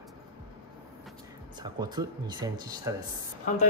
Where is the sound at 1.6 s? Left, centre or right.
Centre.